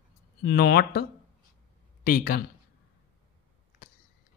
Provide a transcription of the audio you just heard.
Not taken.